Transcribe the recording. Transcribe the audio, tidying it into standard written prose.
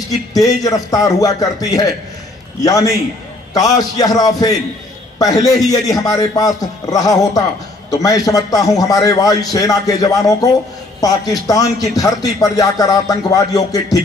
की तेज रफ्तार हुआ करती है। यानी काश यह राफेल पहले ही यदि हमारे पास रहा होता तो मैं समझता हूं हमारे वायुसेना के जवानों को पाकिस्तान की धरती पर जाकर आतंकवादियों के।